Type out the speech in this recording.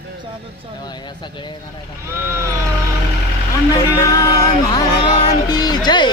या सगळ्या येणार आहेत. पंढरीनाथ महाराज की जय.